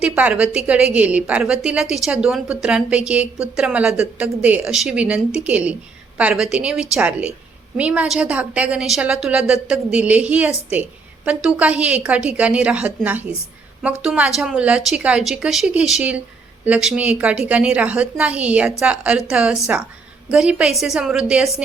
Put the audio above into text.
ती पार्वतीकडे गेली. पार्वतीला तिच्या दोन पुत्रांपैकी एक पुत्र मला दत्तक दे अशी विनंती केली. पार्वतीने विचारले, मी माझ्या धाकट्या गणेशाला तुला दत्तक दिलेही असते, पण तू काही एका ठिकाणी राहत नाहीस. मग तू माझ्या मुलाची काळजी कशी घेशील? लक्ष्मी एका ठिकाणी राहत नाही याचा अर्थ असा, घरी पैसे समृद्धी असणे.